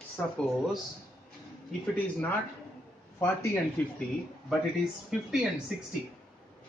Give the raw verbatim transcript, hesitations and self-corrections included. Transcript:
Suppose if it is not forty and fifty, but it is fifty and sixty.